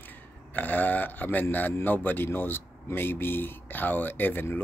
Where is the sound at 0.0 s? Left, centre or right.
Left.